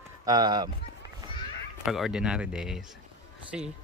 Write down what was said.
Pag ordinary days. Si.